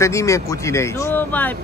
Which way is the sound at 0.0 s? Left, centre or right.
Centre.